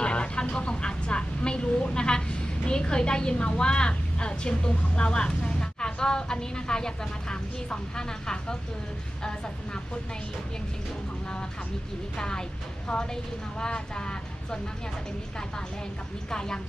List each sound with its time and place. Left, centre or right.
0.0 s vehicle: left
5.6 s speech: left
12.2 s speech: centre
16.3 s speech: centre